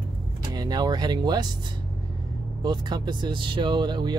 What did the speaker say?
And now we're heading west. Both compasses show that we